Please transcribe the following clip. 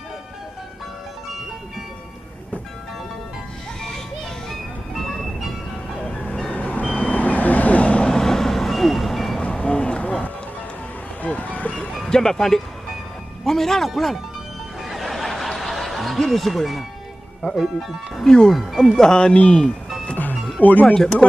Jamba afande. Wamelala kulala. Ye mizigo yona. Biono. Ani? Oli.